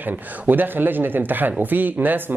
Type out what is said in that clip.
وداخل لجنة امتحان، وفي ناس.